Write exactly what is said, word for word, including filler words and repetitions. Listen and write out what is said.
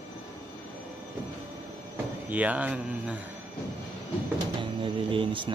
Yan. Yan, nililinis na.